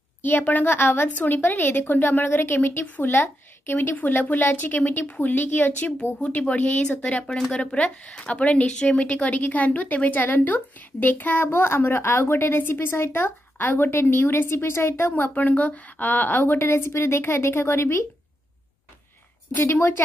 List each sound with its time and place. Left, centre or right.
0.2 s a woman's voice: left
11.4 s a woman's voice: left
15.3 s a woman's voice: left
16.5 s a woman's voice: left
19.6 s a woman's voice: left